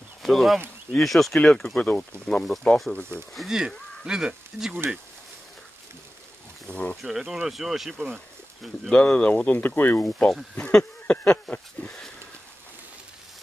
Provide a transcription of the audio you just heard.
Что там? И еще скелет какой-то вот тут нам достался такой. Иди, Линда, иди гуляй. Ага. Че, это уже все ощипано. Да-да-да, вот он такой и упал.